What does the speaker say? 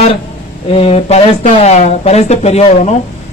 Para este periodo, ¿no?